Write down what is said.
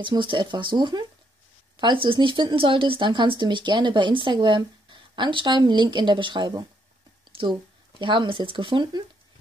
Jetzt musst du etwas suchen. Falls du es nicht finden solltest, dann kannst du mich gerne bei Instagram anschreiben, Link in der Beschreibung. So, wir haben es jetzt gefunden.